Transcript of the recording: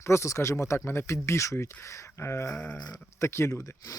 Просто, скажімо так, мене підбішують такі люди.